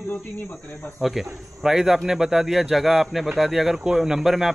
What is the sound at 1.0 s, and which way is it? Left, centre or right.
Speech, centre.